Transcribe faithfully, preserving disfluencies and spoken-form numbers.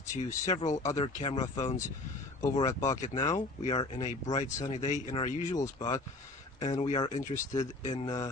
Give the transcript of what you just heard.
To several other camera phones over at Pocketnow. We are in a bright sunny day in our usual spot, and we are interested in uh,